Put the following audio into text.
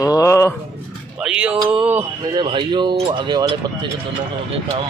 ओ भाइयों, मेरे भाइयों, आगे वाले पत्ते के दोनों हो गए काम।